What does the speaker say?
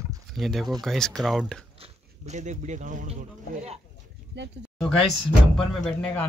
ये देखो guys crowd. तो गाइस डंपर में बैठने का।